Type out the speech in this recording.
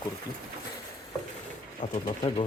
Kurki. A to dlatego,